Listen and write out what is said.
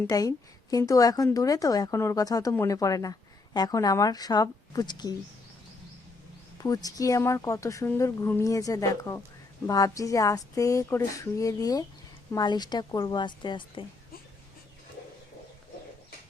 Time, কিন্তু ও এখন দূরে, তো এখন ওর কথা অত মনে পড়ে না। এখন আমার সব পুচকি। পুচকি আমার কত সুন্দর ঘুমিয়েছে দেখো। ভাবছি যে আস্তে করে শুয়ে দিয়ে মালিশটা করব আস্তে আস্তে।